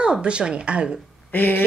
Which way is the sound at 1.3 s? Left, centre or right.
Left.